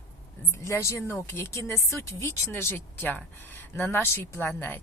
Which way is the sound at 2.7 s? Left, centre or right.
Left.